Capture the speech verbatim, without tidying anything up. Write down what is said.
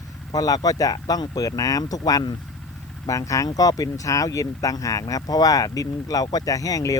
เพราะเราก็จะต้องเปิดน้ำทุกวัน บางครั้งก็เป็นเช้าเย็นต่างหากนะครับ เพราะว่าดินเราก็จะแห้งเร็ว